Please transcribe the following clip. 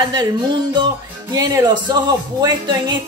El mundo tiene los ojos puestos en